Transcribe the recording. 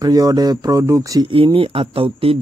Periode produksi ini atau tidak.